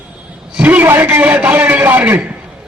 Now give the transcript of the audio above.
Civil வழக்குகளை தலையிடுகிறார்கள்.